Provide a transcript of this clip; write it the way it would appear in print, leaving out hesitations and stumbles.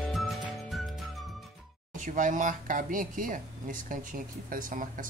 A gente vai marcar bem aqui, ó, nesse cantinho aqui, faz essa marcação.